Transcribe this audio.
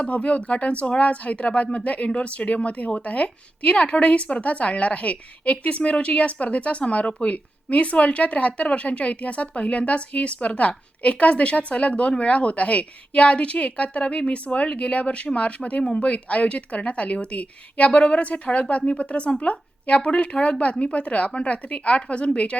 भव्य उद्घाटन सोहळा आज हैदराबादमधल्या इंडोर स्टेडियममध्ये होत आहे. 3 आठवडे ही स्पर्धा चालणार आहे. 31 मे रोजी या स्पर्धेचा समारोप होईल. मिस वर्ल्डच्या 73 वर्षांच्या इतिहासात पहिल्यांदाच ही स्पर्धा एकाच देशात सलग दोन वेळा होत आहे. याआधीची 71वी मिस वर्ल्ड गेल्या वर्षी मार्चमध्ये मुंबईत आयोजित करण्यात आली होती. याबरोबरच हे ठळक बातमीपत्र संपलं. यापुढील ठळक बातमीपत्र आपण रात्री 8 वाजून 42.